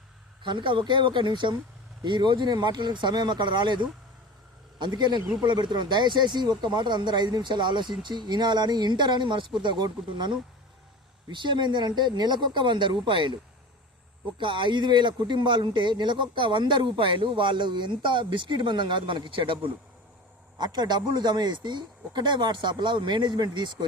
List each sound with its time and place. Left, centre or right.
0.4 s speech: right
2.0 s speech: right
5.4 s speech: right
9.6 s speech: right
14.3 s speech: right
20.6 s speech: right